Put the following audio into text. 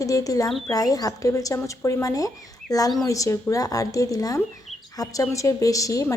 দিয়ে দিলাম প্রায় হাফ টেবিল চামচ পরিমাণে লাল মরিচের গুঁড়া, আর দিয়ে দিলাম হাফ চামচের বেশি।